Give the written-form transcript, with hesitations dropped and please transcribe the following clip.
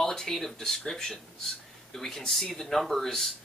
Qualitative descriptions that we can see the numbers.